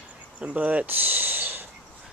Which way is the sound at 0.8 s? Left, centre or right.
Right.